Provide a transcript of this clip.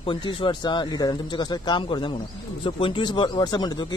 25 वर्सां लिडरान तुमचें कसलें काम करूना म्हणून. सो 25 वर्सां म्हणटा.